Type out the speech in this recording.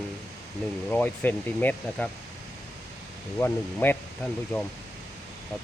100 เซนติเมตรนะครับ หรือว่า 1 เมตรท่านผู้ชม